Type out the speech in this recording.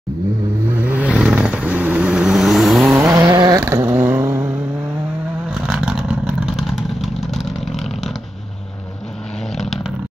(no speech)